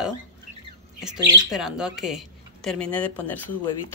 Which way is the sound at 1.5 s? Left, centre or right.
Centre.